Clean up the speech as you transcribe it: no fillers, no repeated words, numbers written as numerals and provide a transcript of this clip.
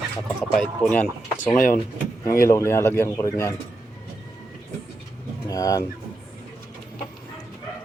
Napakapait po niyan. So ngayon, yung ilong, linalagyan ko rin yan. Yan.